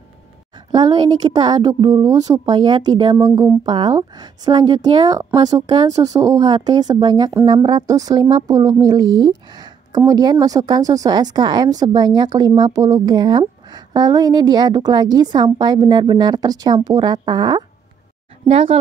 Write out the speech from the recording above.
Lalu ini kita aduk dulu supaya tidak menggumpal. Selanjutnya masukkan susu UHT sebanyak 650 ml. Kemudian masukkan susu SKM sebanyak 50 gram. Lalu ini diaduk lagi sampai benar-benar tercampur rata. Nah, kalau